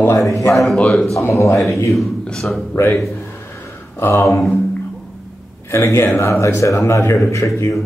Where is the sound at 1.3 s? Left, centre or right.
Left.